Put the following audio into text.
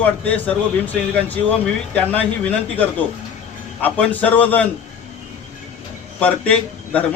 वाटते सर्व भीमसैनिकांची व मी त्यांनाही विनंती करतो, आपण सर्वजण प्रत्येक धर्म.